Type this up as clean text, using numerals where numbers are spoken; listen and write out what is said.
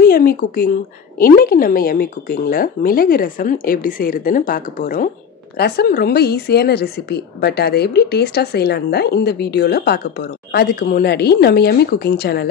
Yummy cooking. இன்னைக்கு நம்ம yummy குக்கிங்கில் மிளகு ரசம் எப்படி செய்கிறதுன்னு பார்க்க போகிறோம். ரசம் ரொம்ப ஈஸியான ரெசிபி, பட் அதை எப்படி டேஸ்ட்டாக செய்யலான்னு தான் இந்த வீடியோவில் பார்க்க போகிறோம். அதுக்கு முன்னாடி நம்ம யம்மி குக்கிங் சேனலை